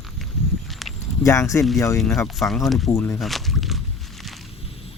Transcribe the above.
ยางเส้นเดียวเองนะครับ ฝังเข้าในปูนเลยครับ